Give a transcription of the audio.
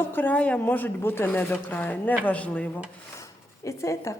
До края, можуть бути не до краю, неважливо. І це так.